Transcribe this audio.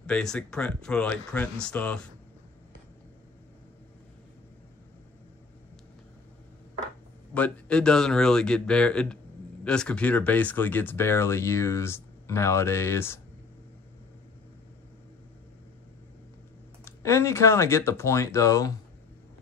Basic print for like printing stuff. But it doesn't really get bare. This computer basically gets barely used nowadays. And you kind of get the point though.